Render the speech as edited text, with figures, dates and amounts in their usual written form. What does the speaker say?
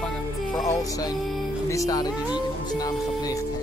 Voor al zijn misdaden die hij in onze naam gepleegd heeft.